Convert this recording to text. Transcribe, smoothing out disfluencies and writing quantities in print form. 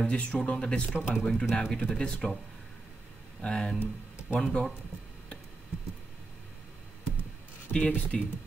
I've just stored on the desktop. I'm going to navigate to the desktop and 1.txt.